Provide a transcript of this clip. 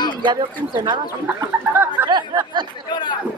Ya veo que Ensenada sí.